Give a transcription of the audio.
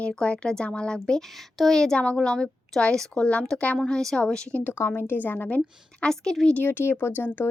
কয়েকটা জামা লাগবে। তো এই জামাগুলো আমি চয়েস করলাম। তো কেমন হয়েছে অবশ্যই কিন্তু কমেন্টে জানাবেন। আজকের ভিডিওটি এ পর্যন্ত।